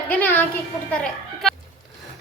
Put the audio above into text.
ಹಾಗೆ ಹಾಕಿ ಕೊಡ್ತಾರೆ.